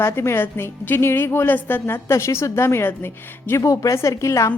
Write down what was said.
मिळत नाही. जी निळी गोल असतात ना तशीसुद्धा मिळत नाही. जी भोपळ्यासारखी लांब.